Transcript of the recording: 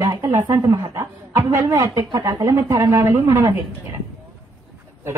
දායක ලසන්ත මහතා. අපි බලමු එයාත් එක්ක කතා කරලා මේ තරඟාවලිය මොන වගේද කියලා.